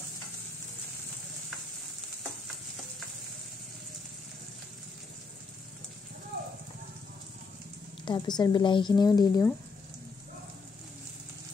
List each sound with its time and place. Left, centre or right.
8.0 s speech: centre